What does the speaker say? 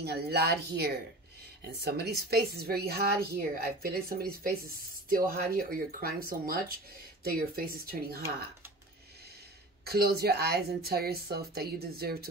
A lot here. And somebody's face is very hot here. I feel like somebody's face is still hot here, or you're crying so much that your face is turning hot. Close your eyes and tell yourself that you deserve to